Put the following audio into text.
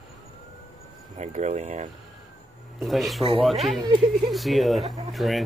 My girly hand. Thanks for watching. See ya, tarantula.